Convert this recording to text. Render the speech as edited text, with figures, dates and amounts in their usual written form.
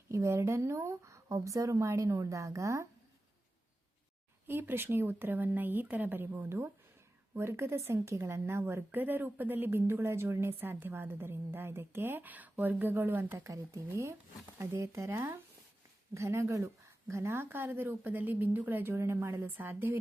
ಇವೆರಡನ್ನೂ ಒಬ್ಸರ್ವ್ ಮಾಡಿ ನೋಡಿದಾಗ ಈ ಪ್ರಶ್ನೆಗೆ ಉತ್ತರವನ್ನು ಈ ಥರ ಬರಿಬೋದು. ವರ್ಗದ ಸಂಖ್ಯೆಗಳನ್ನು ವರ್ಗದ ರೂಪದಲ್ಲಿ ಬಿಂದುಗಳ ಜೋಡಣೆ ಸಾಧ್ಯವಾದುದರಿಂದ ಇದಕ್ಕೆ ವರ್ಗಗಳು ಅಂತ ಕರಿತೀವಿ. ಅದೇ ಥರ ಘನಗಳು, ಘನಾಕಾರದ ರೂಪದಲ್ಲಿ ಬಿಂದುಗಳ ಜೋಡಣೆ ಮಾಡಲು ಸಾಧ್ಯವಿಲ್ಲ.